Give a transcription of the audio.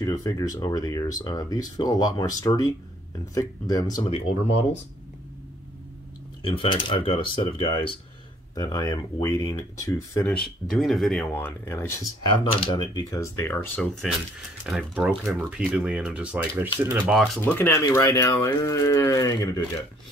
Figures over the years. These feel a lot more sturdy and thick than some of the older models. In fact, I've got a set of guys that I am waiting to finish doing a video on, and I just have not done it because they are so thin, and I've broken them repeatedly, and I'm just like, they're sitting in a box looking at me right now, like, I ain't gonna do it yet.